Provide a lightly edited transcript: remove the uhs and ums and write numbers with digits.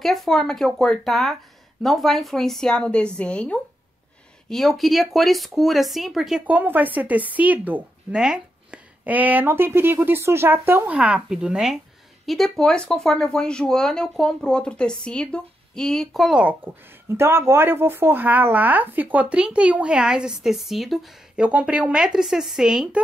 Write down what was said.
Qualquer forma que eu cortar, não vai influenciar no desenho. E eu queria cor escura, assim, porque como vai ser tecido, né? Não tem perigo de sujar tão rápido, né? E depois, conforme eu vou enjoando, eu compro outro tecido e coloco. Então, agora eu vou forrar lá, ficou R$ 31 esse tecido. Eu comprei 1,60 m.